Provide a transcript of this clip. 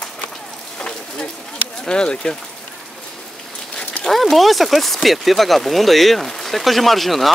É, daqui, ó. Ah, é bom essa coisa, esse PT vagabundo aí. Isso é coisa de marginal.